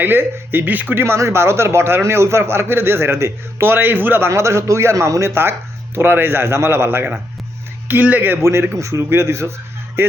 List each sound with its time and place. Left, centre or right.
0.0 s speech: right
4.3 s speech: right
7.9 s speech: right